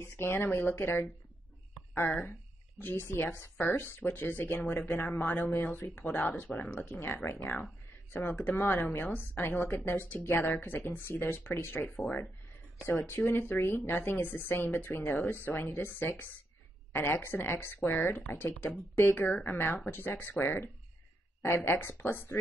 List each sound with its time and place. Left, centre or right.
0.0 s speech: left
11.9 s speech: centre
12.8 s speech: left